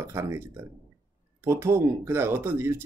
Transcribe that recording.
가능해진다는 거예요. 보통 그냥 어떤